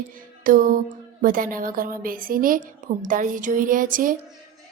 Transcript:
તો બધા નવા ઘરમાં બેસીને ફૂમતાળજી જોઈ રહ્યા છે.